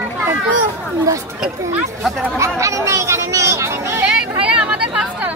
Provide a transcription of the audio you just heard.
এই ভাইয়া আমাদের 5টা।